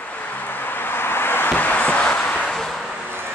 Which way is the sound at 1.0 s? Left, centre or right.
Left.